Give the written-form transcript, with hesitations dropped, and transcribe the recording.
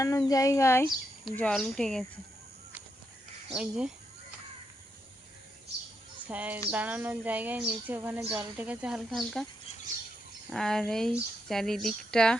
দাঁড়ানোর জায়গায় জল উঠে গেছে, ওই যে দাঁড়ানোর জায়গায় নিচে ওখানে জল উঠে গেছে হালকা হালকা। আর এই চারিদিকটা।